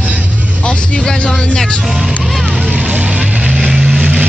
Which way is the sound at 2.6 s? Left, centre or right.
Right.